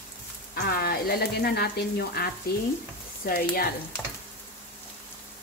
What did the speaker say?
Ilalagay na natin yung ating cereal.